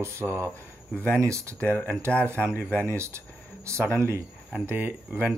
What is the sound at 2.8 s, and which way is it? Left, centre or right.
Speech, right.